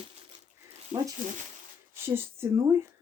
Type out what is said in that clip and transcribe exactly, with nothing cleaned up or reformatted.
Бачили? Ще з ціною.